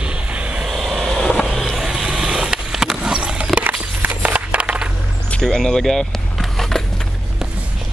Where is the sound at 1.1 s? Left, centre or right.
Centre.